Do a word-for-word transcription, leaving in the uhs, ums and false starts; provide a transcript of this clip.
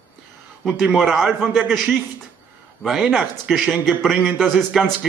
Und die Moral von der Geschichte? Weihnachtsgeschenke bringen, das ist ganz